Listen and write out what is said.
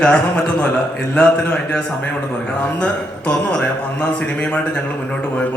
കാരണം മറ്റൊന്നുമല്ല, എല്ലാത്തിനും അതിന്റെ ആ സമയമുണ്ടെന്ന് പറയും. കാരണം അന്ന് തുറന്നു പറയാം, അന്ന് ആ സിനിമയുമായിട്ട് ഞങ്ങൾ മുന്നോട്ട് പോയപ്പോൾ.